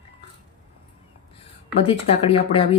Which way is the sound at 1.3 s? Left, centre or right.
Left.